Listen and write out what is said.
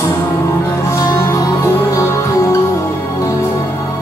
Soon as you were born.